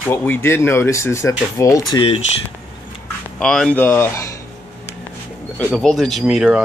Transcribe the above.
What we did notice is that the voltage on the voltage meter